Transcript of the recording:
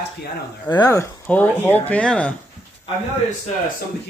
Piano there. Yeah, whole piano. I've noticed some of the